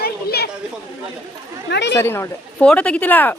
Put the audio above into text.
ಸರಿ ನೋಡ್ದೆ, ಫೋಟೋ ತೆಗಿತಿಲ್ಲ.